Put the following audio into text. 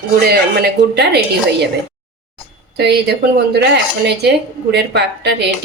গুড়টা রেডি হয়ে যাবে। তো এই দেখুন বন্ধুরা, এখন এই যে গুড়ের পাকটা রেডি।